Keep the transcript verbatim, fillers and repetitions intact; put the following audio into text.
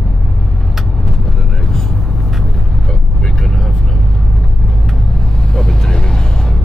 For the next oh, week and a half now. Probably three weeks.